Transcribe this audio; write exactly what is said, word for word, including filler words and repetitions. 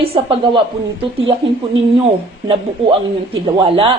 Sa paggawa po nito, tiyakin po ninyo na buo ang inyong tiwala.